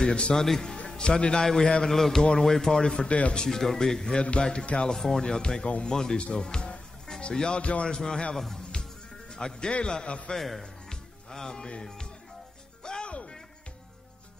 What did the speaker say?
And Sunday night we're having a little going away party for Deb. She's going to be heading back to California, I think, on Monday. So y'all join us. We're going to have a gala affair. I mean, whoa!